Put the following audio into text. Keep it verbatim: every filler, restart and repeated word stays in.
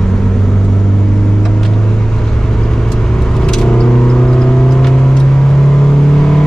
(no speech)